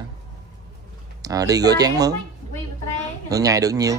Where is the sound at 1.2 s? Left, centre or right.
Centre.